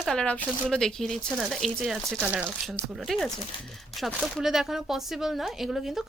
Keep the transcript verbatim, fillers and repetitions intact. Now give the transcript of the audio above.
Colour অপশনসগুলো দেখিয়ে দিচ্ছে দাদা। এই যে যাচ্ছে কালার অপশনসগুলো, ঠিক আছে? সব তো খুলে দেখানো পসিবল না, এগুলো কিন্তু।